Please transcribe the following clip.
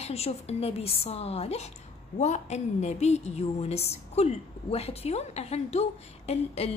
نشوف النبي صالح والنبي يونس، كل واحد فيهم عنده.